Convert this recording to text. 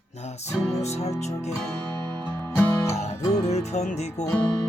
나 20살 적에 하루를 견디고.